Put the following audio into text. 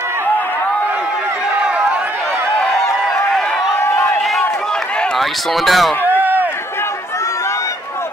He's slowing down.